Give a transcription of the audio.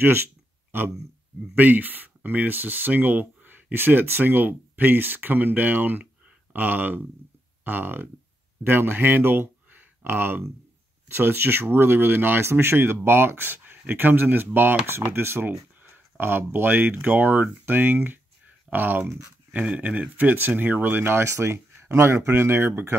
Just a beef. I mean, it's a single, you see that single piece coming down the handle. So it's just really, really nice. Let me show you the box. It comes in this box with this little blade guard thing. And it fits in here really nicely. I'm not going to put it in there because